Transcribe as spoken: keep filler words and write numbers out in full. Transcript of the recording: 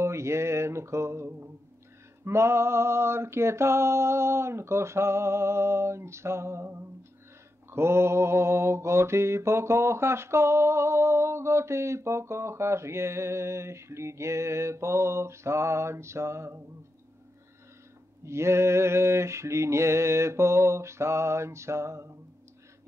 Wojenko, Markietanko szańca, kogo ty pokochasz, kogo ty pokochasz, jeśli nie powstańca? Jeśli nie powstańca.